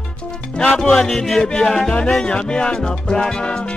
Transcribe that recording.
Na bo ni die bia na ne Nyame anɔpra no.